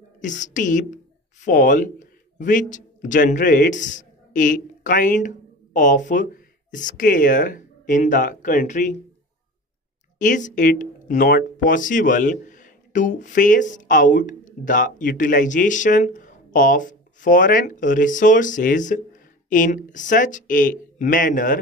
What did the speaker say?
Steep fall which generates a kind of scare in the country. Is it not possible to phase out the utilization of foreign resources in such a manner?